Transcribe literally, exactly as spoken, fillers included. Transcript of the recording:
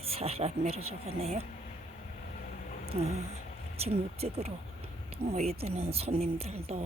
사람 메려줘가네요. 어, 전국적으로 또 모여드는 손님들도.